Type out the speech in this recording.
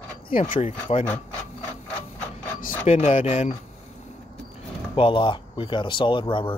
Yeah, I'm sure you can find one. Spin that in. Voila, we've got a solid rubber.